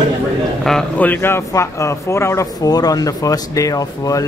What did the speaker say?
Olga, 4 out of 4 on the first day of World.